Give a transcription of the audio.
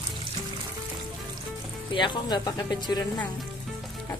Ya aku nggak pakai baju renang.